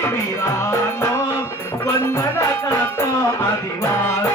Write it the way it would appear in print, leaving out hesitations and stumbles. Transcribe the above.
वीरांनो, वंदन करतो आदिवासी.